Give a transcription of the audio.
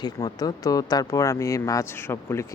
ঠিক মতো। তো তারপর আমি মাছ সবগুলিকে।